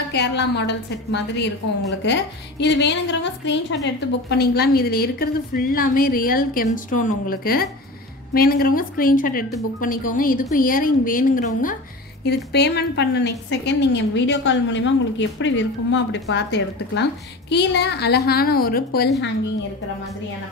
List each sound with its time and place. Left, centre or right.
0.1 s a woman's voice: left